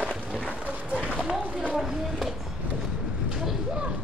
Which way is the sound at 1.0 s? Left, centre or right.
Right.